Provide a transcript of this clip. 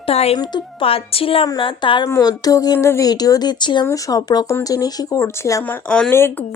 Time তো পাচ্ছিলাম না, তার মধ্যেও কিন্তু ভিডিও দিচ্ছিলাম, সব রকম জিনিসই করছিলাম। আর অনেক।